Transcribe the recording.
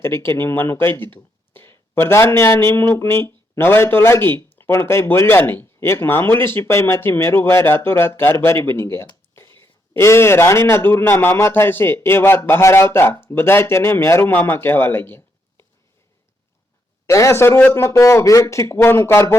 તરીકે નીમવાનું કહી દીધું. પ્રધાનને આ નિમણૂકની નવાઈ તો લાગી, પણ કંઈ બોલ્યા નહીં. એક મામૂલી સિપાહીમાંથી મેરુભાઈ રાતોરાત કારભારી બની ગયા. એ રાણીના દૂરના મામા થાય છે એ વાત બહાર આવતા બધાય તેને મેરુ મામા કહેવા લાગ્યા. એણે શરૂઆતમાં તો વેગથી કુવાનું કારભાર.